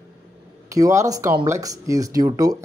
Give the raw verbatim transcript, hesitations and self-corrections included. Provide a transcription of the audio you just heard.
Q R S complex is due to